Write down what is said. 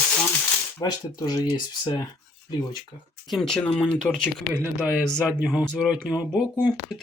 Там, бачите, теж є все в плівочках. Таким чином моніторчик виглядає з заднього зворотнього боку.